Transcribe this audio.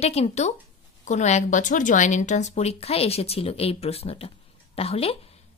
এটা কিন্তু কোনো এক বছর জয়েন্ট এন্ট্রান্স পরীক্ষায় এসেছিল এই প্রশ্নটা। তাহলে